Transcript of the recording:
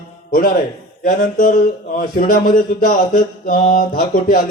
होणार आहे. त्यानंतर शिरोड्यामध्ये सुद्धा असंच 10 कोटी आले.